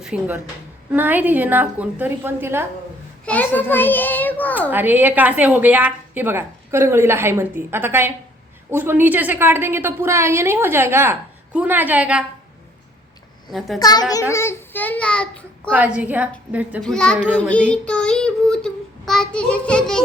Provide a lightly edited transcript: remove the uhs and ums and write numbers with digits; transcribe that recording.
Finger नाही तिचे नाकून, तरी पण तिला असं झालं. अरे, ये कहाँ से हो गया? हे बघा, करंगळीला हाय म्हणती. आता काय, उसको नीचे से काट देंगे तो पूरा ये नहीं हो जाएगा? खून आ जाएगा. आता चला, आता काळजी घ्या, भेटते पुढच्या व्हिडिओमध्ये. तो ही भूत.